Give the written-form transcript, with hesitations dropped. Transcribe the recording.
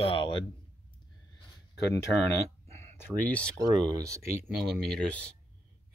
Solid. Couldn't turn it. 3 screws, 8 millimeters.